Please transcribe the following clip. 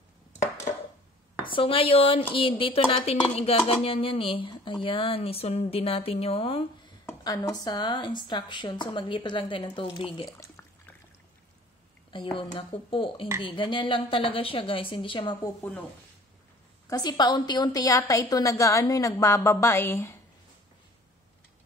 So, ngayon, dito natin yan igaganyan yan eh. Ayan, isundin natin yung ano sa instruction. So, maglipat lang tayo ng tubig. Ayun, naku po. Hindi, ganyan lang talaga siya, guys. Hindi siya mapupuno. Kasi paunti-unti yata ito nag-aano, nagbababa eh.